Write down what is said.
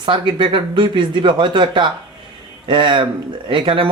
Circuit breaker দুই piece দিবে হয়তো একটা এখানে।